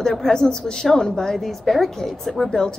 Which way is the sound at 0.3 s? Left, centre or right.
Centre.